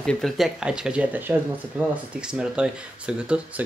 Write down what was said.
Kaip ir tiek, ačiū, kad žiūrėjote šios dienos epizodą, susitiksime rytoj su kitu.